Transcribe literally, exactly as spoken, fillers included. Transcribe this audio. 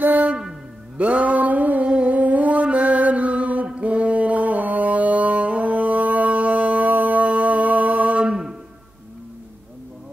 يدبرون القرآن.